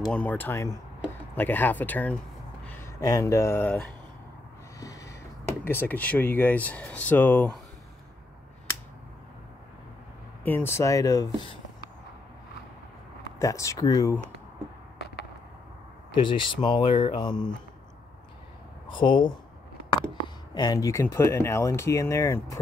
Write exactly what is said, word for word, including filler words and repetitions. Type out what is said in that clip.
One more time, like a half a turn. And uh, I guess I could show you guys. So inside of that screw, there's a smaller um, hole, and you can put an Allen key in there and